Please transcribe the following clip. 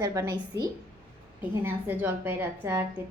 বানাইছি। এখানে আছে জলপাইয়ের আচার,